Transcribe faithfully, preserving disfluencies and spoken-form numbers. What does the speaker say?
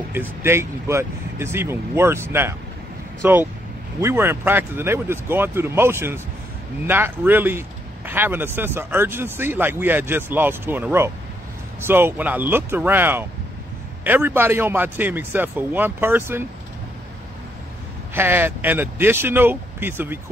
It's Dayton, but it's even worse now. So we were in practice and they were just going through the motions, not really having a sense of urgency, like we had just lost two in a row. So when I looked around, everybody on my team except for one person had an additional piece of equipment.